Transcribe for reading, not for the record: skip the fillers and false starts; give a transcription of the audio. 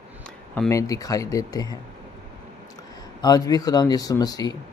हमें दिखाई देते हैं। आज भी खुदावंद यीशु मसीह।